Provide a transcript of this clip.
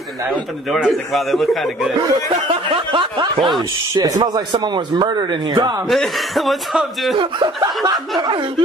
And I opened the door and I was like, wow, they look kind of good. Holy shit. It smells like someone was murdered in here. Dom. What's up, dude?